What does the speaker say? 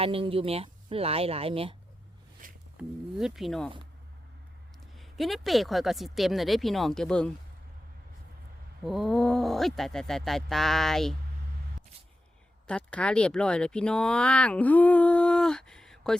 หนึ่งอยู่แหม มันหลายหลายแหม ปื๊ดพี่น้อง อยู่ในเป้ข่อยก็สิเต็มน่ะเด้พี่น้อง จะเบิ่ง โอ้ย ตายตายตายตายตาย ตัดขาเรียบร้อยแล้วพี่น้อง ข่อย